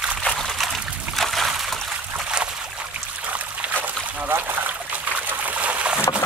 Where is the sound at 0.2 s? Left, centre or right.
Centre.